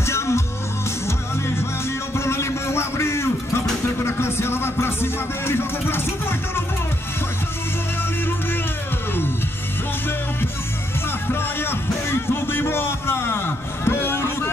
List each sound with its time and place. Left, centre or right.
0.0 s music: left
2.1 s music: left
11.2 s music: left